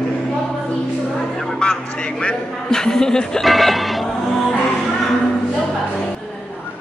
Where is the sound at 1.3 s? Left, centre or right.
Centre.